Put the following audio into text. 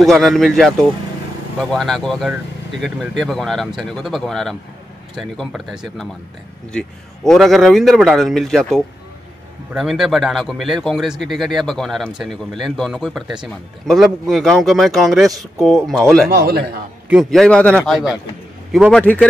आनंद मिल जाए तो? भगवाना को अगर टिकट मिलती है भगवाना राम सैनी को, तो भगवाना राम सैनी को हम प्रत्याशी अपना मानते हैं। जी। और अगर रविंद्र भडाना मिल जाए तो? रविंद्र भडाना को मिले कांग्रेस की टिकट या भगवाना राम सैनी को मिले, इन दोनों को ही प्रत्याशी मानते हैं। मतलब गांव का मैं कांग्रेस को माहौल है। माहौल है, हाँ। क्यों, यही बात है ना? बात। क्यों बाबा ठीक।